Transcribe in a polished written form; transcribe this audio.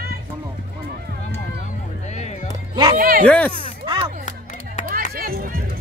One more, one more. One more, one more. There you go. Yes! Yes! Out!